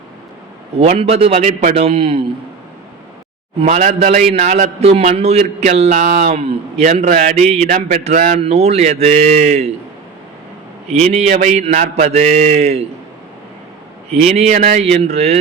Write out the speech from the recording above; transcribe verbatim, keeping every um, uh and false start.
ஒன்பது வகைப்படும். மலர்தலை ஞாலத்து மன்னுயிர்க்கெல்லாம் என்ற அடி இடம்பெற்ற நூல் எது? இனியவை நாற்பது. இனியன என்று.